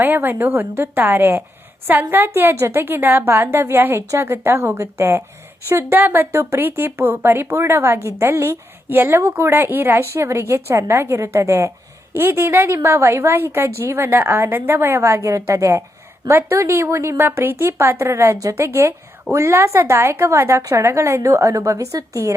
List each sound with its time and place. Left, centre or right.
0.0 s a woman's voice: right
6.0 s a woman's voice: right
6.3 s a woman's voice: right